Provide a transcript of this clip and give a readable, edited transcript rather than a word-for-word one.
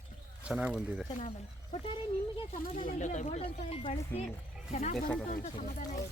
ಚೆನ್ನಾಗಿ ಬಂದಿದೆ. ಚೆನ್ನಾಗಿ ಬಂತು. ಒಟ್ಟಾರೆ ನಿಮಗೆ ಸಮಾಧಾನ ಇದೆಯಾ? ಗೋಲ್ಡನ್ ಸಾಯಿಲ್ ಬಳಸಿ ಚೆನ್ನಾಗಿ ಬಂತು ಅಂತ ಸಮಾಧಾನ.